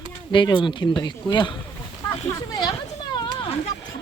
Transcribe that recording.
내려오는 팀도 있고요. 조심해, 하지 마.